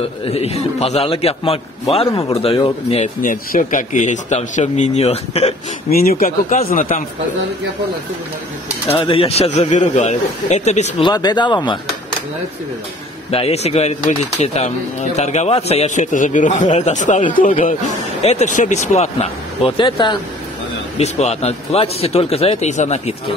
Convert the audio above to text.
Pazarlık yapmak var mı burada? Yok, нет, нет, все как есть, там все меню. Меню как указано, там. Pazarlık yaparlarsa bunları götürür. А, да, я сейчас заберу, говорит. Это бесплатно, bedava mı? Bunlar hepsi bedava. Да, если, говорит, будете там торговаться, я все это заберу, говорит, оставлю только. Это все бесплатно. Вот это бесплатно. Платите только за это и за напитки.